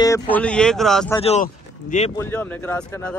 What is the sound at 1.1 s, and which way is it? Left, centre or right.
Speech, left.